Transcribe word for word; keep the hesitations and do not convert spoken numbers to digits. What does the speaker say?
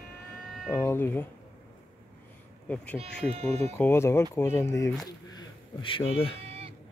Ağlıyor. Yapacak bir şey yok. Orada kova da var. Kovadan da yiyebilir. Aşağıda.